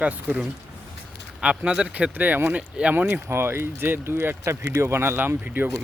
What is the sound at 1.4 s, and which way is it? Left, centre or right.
Speech, centre.